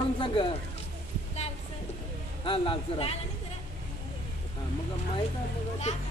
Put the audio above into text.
सांग. हा, लालसर. हा, मग माहीत आहे मग.